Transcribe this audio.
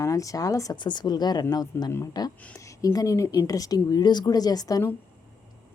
చాలా సక్సెస్ఫుల్గా రన్ అవుతుందన్నమాట. ఇంకా నేను ఇంట్రెస్టింగ్ వీడియోస్ కూడా చేస్తాను.